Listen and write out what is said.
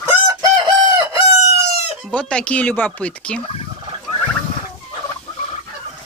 Вот такие любопытки.